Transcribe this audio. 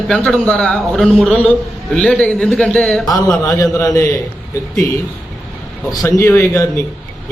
పెంచడం ద్వారా ఒక 2-3 రోజులు లేట్ అయింది. ఎందుకంటే ఆళ్ళ రాజేంద్ర అనే వ్యక్తి ఒక సంజీవయ్య గారిని